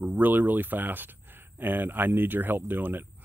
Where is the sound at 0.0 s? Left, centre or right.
Right.